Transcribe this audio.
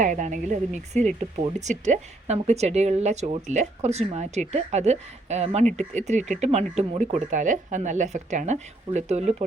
ആയതാണെങ്കിൽ അത് മിക്സിയിലിട്ട് പൊടിച്ചിട്ട് നമുക്ക് ചെടികളുടെ ചോട്ടിൽ കുറച്ച് മാറ്റിയിട്ട് അത് മണ്ണിട്ട് ഇത്തിരി ഇട്ടിട്ട് മണ്ണിട്ട് മൂടി കൊടുത്താൽ അത് നല്ല എഫക്റ്റാണ്. ഉള്ളിത്തോലിൽ.